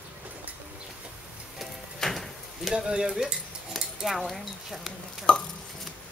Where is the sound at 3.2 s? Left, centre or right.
Centre.